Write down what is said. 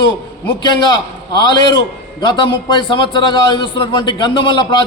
ముఖ్యంగా ఆలేరు గత 30 సంవత్సరాలుగా ఎదురుస్తున్నటువంటి గంధమల్ల ప్రాజెక్టు.